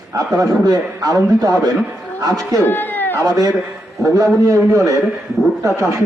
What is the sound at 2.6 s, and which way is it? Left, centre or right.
Speech, left.